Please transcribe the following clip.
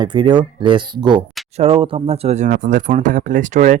Video, let's go. সর্বপ্রথম আপনারা চলে যাবেন আপনাদের ফোনে থাকা প্লে স্টোরে।